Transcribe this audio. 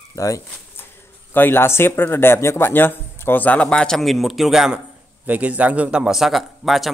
Đấy. Cây lá xếp rất là đẹp nhé các bạn nhé. Có giá là 300.000 1 kg ạ. Về cái dáng hương tam bảo sắc ạ, 300.